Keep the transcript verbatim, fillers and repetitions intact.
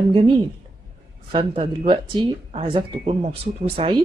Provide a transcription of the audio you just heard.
جميل. فانت دلوقتي عايزاك تكون مبسوط وسعيد.